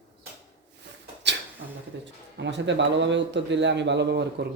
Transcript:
আমার সাথে ভালোভাবে উত্তর দিলে আমি ভালো ব্যবহার করব।